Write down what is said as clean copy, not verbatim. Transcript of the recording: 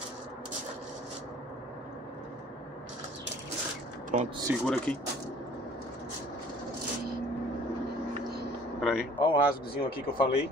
Pronto, segura aqui. Peraí. Olha o rasgozinho aqui que eu falei.